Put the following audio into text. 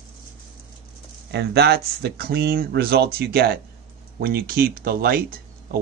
And that's the clean result you get when you keep the light